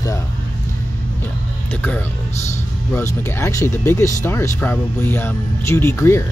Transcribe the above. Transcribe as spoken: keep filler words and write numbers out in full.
Uh, you know, the girls. Rose McGowan. Actually, the biggest star is probably um, Judy Greer.